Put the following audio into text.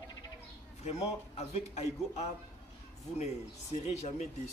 Vraiment, avec Aigo App, vous ne serez jamais déçus.